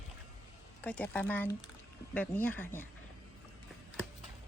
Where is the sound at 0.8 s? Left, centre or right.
Centre.